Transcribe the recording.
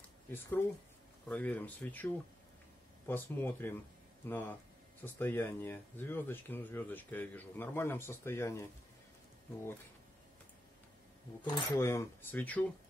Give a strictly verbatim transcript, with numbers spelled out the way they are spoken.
Искру, проверим свечу, посмотрим на состояние звездочки. Ну, звездочка я вижу в нормальном состоянии. Вот. Выкручиваем свечу.